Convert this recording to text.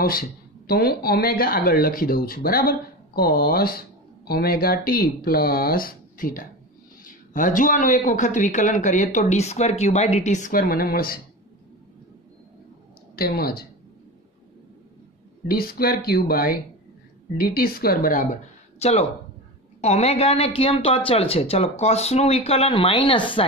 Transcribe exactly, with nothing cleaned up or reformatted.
આવશે તો હું ઓમેગા આગળ લખી દઉં છું બરાબર cos omega t plus theta હજુ આનું એક વખત વિકલન કરીએ તો d square Q by dt square મને મળશે તેમજ d square Q by dt square બરાબર ચલો ઓમેગા અને ક્યુએમ તો અચળ છે ચલો કોસનું વિકલન માઇનસ સાઇન.